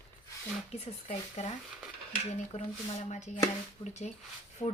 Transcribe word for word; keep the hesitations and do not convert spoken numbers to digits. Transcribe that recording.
तर नक्की सबस्क्राईब करा, जेणेकरून तुम्हाला माझे येणारे पुढचे फूड.